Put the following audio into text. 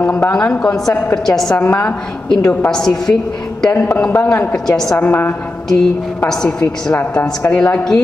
Pengembangan konsep kerjasama Indo-Pasifik dan pengembangan kerjasama di Pasifik Selatan. Sekali lagi,